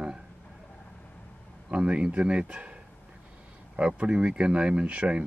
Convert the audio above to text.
On the internet. Hopefully we can name and shame.